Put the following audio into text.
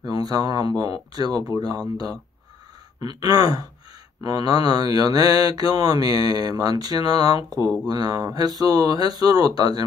영상을 한번 찍어보려 한다. 뭐 나는 연애 경험이 많지는 않고 그냥 횟수로 따지면.